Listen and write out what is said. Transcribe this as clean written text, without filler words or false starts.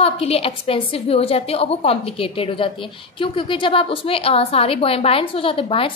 आपके लिए एक्सपेंसिव भी हो जाती है और वो कॉम्प्लिकेटेड हो जाती है। क्यों? क्योंकि जब आप उसमें सारे बाइंड्स हो जाते हैं, बाइंड्स।